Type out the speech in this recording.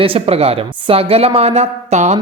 നിർദ്ദേശപ്രകാരം സകലമാന.